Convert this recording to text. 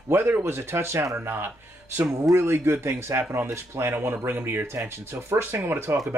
Whether it was a touchdown or not, some really good things happened on this play, and I want to bring them to your attention. So first thing I want to talk about